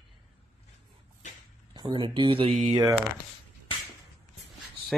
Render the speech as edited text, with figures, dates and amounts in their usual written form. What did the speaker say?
We're going to do the same.